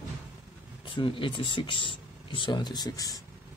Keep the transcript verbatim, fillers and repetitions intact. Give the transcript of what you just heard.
two eighty-six is seventy-six.